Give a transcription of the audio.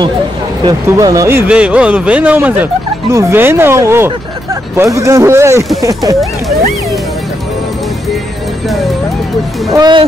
Perturba não. Ih, veio. Ô, não vem não, Marcelo. Não vem não, ô. Pode ficar aí. Oi.